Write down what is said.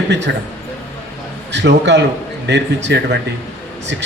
నేర్పించడం, శ్లోకాలు నేర్పించేటువంటి శిక్ష.